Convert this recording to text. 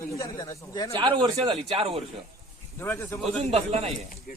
4 वर्ष झाली, 4 वर्ष अजून बसला नाहीये.